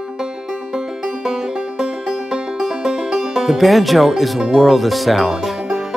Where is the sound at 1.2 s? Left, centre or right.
Centre.